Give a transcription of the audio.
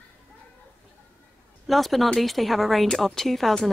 Last but not least, they have a range of 2000.